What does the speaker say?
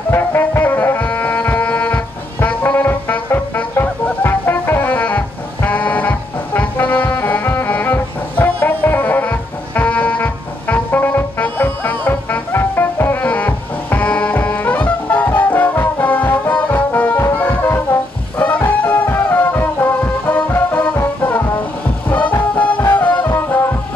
(no speech)